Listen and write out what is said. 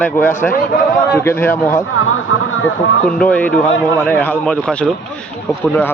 গৈ আছে যোগেন হীৰা ম'হহাল। খুব সুন্দৰ এই দুহাল ম'হ, মানে এহাল মই দেখুৱাইছিলোঁ, খুব সুন্দৰ এহাল।